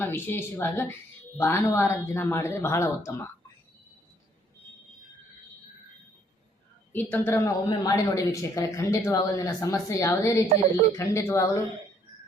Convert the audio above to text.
ವಿಶೇಷವಾಗಿ ಭಾನುವಾರದ ದಿನ ಮಾಡಿದರೆ ಬಹಳ ಉತ್ತಮ. ಈ ತಂತ್ರವನ್ನು ಒಮ್ಮೆ ಮಾಡಿ ನೋಡಿ ವೀಕ್ಷಕರೇ, ಖಂಡಿತವಾಗಲೂ ನಿನ್ನ ಸಮಸ್ಯೆ ಯಾವುದೇ ರೀತಿ ಇರಲಿ ಖಂಡಿತವಾಗಲೂ.